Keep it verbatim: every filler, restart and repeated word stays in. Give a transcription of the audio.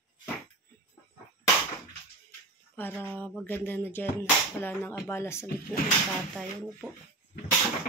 Para maganda na dyan. Wala nang abala sa gitna ng tatay. Ano po.